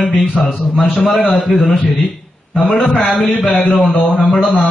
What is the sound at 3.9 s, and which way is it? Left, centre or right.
Speech, left.